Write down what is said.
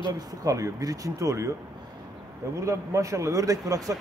Burada bir su kalıyor, birikinti oluyor. Ya burada maşallah ördek bıraksak.